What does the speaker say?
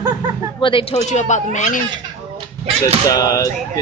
What they told you about the menu? That.